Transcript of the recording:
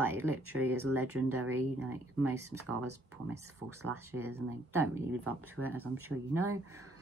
It literally is legendary. You know, most mascaras promise false lashes and they don't really live up to it, as I'm sure you know.